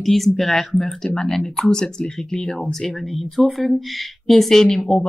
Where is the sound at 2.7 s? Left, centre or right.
Centre.